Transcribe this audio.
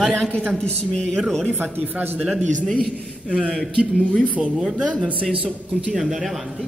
Fare anche tantissimi errori, infatti frase della Disney, keep moving forward, nel senso continua ad andare avanti.